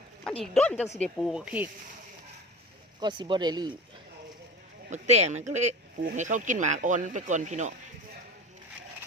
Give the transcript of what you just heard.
มันอีกด้นจังสิได้ปลูกบักพริก ก็สิบ่ได้ลื้อ บักแตงนั่นก็เลยปลูกให้เขากินหมากอ่อนไปก่อนพี่น้อง